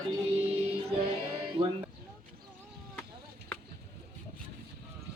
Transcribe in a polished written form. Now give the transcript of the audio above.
કી જય.